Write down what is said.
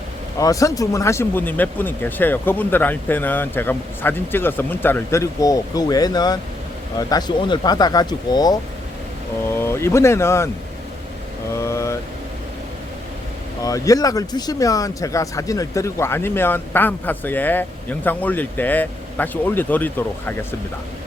선 주문하신 분이 몇 분이 계세요. 그분들한테는 제가 사진 찍어서 문자를 드리고, 그 외에는 다시 오늘 받아 가지고 이번에는 연락을 주시면 제가 사진을 드리고, 아니면 다음 파스에 영상 올릴 때 다시 올려드리도록 하겠습니다.